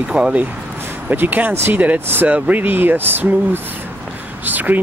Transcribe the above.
Quality, but you can see that it's really a smooth screen.